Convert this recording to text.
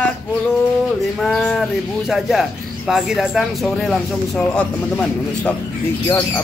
45.000 saja. Pagi datang, sore langsung sold out teman-teman. Untuk stok di kios.